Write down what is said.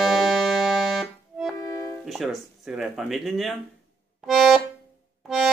Еще раз сыграю помедленнее.